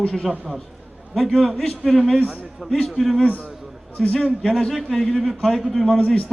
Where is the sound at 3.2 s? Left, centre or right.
Left.